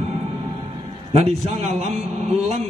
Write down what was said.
Na disanga